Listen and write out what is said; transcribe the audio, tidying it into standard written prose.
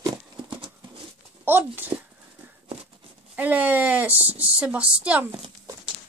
Odd. Eller Sebastian.